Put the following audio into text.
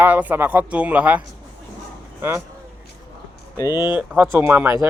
สมัคร costume เหรอคะ ฮะ อันนี้ costume มาใหม่ใช่